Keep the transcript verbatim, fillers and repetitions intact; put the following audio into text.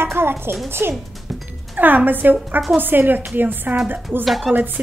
A cola quente? Ah, mas eu aconselho a criançada usar cola de